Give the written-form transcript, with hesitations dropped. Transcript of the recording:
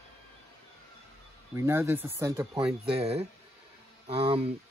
We know there's a center point there.